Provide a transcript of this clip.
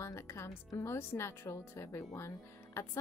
One that comes most natural to everyone at some